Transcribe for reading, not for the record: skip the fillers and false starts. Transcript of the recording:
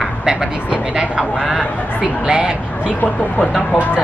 แต่ปฏิเสธไม่ได้ค่ะว่าสิ่งแรกที่คนทุกคนต้องพบเจอ